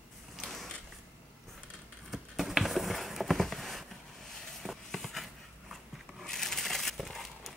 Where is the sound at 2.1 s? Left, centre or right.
Centre.